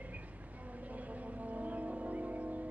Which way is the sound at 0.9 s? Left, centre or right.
Right.